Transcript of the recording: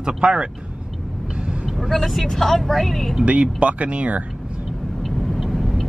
It's a pirate. We're gonna see Tom Brady. The Buccaneer.